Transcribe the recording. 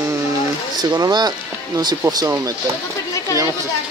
Secondo me non si possono mettere. Vediamo cosa.